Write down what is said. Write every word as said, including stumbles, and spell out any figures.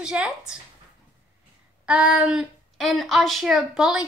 Gezet. Um, en als je balletjes